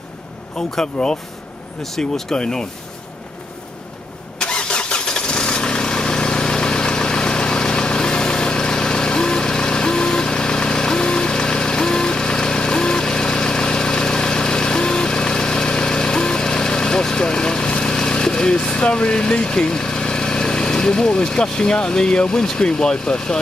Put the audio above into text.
Whole cover off, let's see what's going on. What's going on? It's thoroughly leaking. The water is gushing out of the windscreen wiper, so